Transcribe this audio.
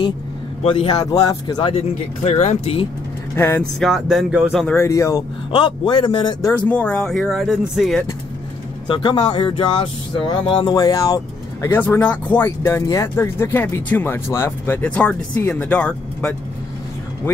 What he had left, because I didn't get clear empty. And Scott then goes on the radio, oh, wait a minute, there's more out here, I didn't see it. So come out here, Josh. So I'm on the way out. I guess we're not quite done yet. There can't be too much left, but it's hard to see in the dark. But we